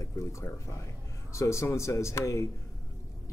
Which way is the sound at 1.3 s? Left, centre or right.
Left.